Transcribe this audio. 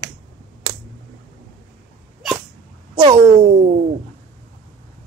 Whoa!